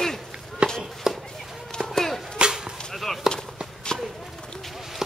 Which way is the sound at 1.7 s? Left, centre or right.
Centre.